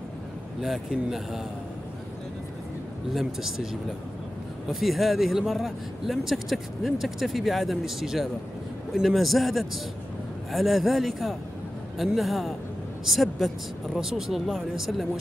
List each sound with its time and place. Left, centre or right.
0.6 s speech: centre
3.1 s speech: centre
4.6 s speech: centre